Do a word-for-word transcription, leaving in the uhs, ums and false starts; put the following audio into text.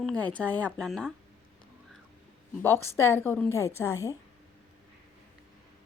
घ्यायचा आहे आपल्याला, बॉक्स तयार करून घ्यायचा आहे.